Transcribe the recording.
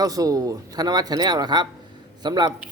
เข้าสู่ธนวัฒน์ Channel นะครับสำหรับ